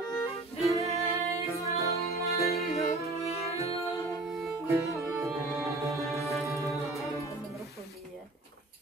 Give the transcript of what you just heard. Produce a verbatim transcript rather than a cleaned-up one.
This how I know you. نروحوا.